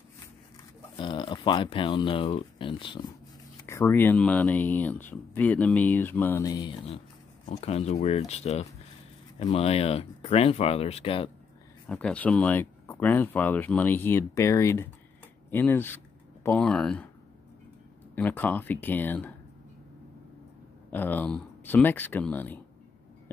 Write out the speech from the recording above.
A 5-pound note and some Korean money and some Vietnamese money and all kinds of weird stuff. And my grandfather's got, I've got some of my grandfather's money he had buried in his barn in a coffee can. Some Mexican money.